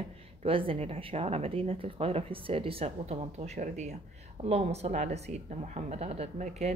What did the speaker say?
تؤذن العشاء على مدينة القاهرة في 6:18. اللهم صل على سيدنا محمد عدد ما كان.